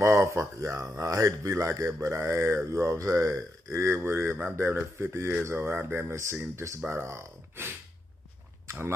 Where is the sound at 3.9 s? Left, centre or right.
Right.